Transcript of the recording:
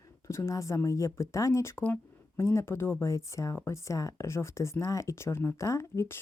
Тут у нас з вами є питаннячко. Мені не подобається оця жовтизна і чорнота від.